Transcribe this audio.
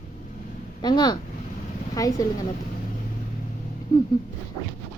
தங்கம், hi சொல்லுங்க எல்லாத்துக்கும்.